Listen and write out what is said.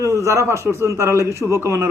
যারা পাস করছইন তারার লাগি শুভকামনা।